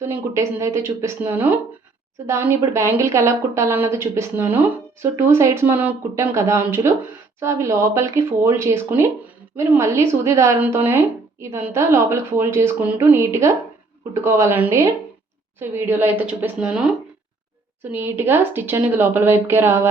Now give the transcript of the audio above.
So నేను కుట్టేసింది అయితే చూపిస్తున్నాను. సో దాన్ని ఇప్పుడు బ్యాంగిల్కి ఎలా కుట్టాలన్నది చూపిస్తున్నాను. సో 2 సైడ్స్ మనం కుట్టాం కదా అంచులు, సో అవి లోపలికి ఫోల్డ్ చేసుకుని మీరు మళ్ళీ సూది దారంతోనే ఇదంతా లోపలికి ఫోల్డ్ చేసుకుంటూ నీట్గా కుట్టుకోవాలండి. సో వీడియోలో అయితే చూపిస్తున్నాను. సో నీట్గా స్టిచ్ అనేది లోపల వైపుకే రావాలి.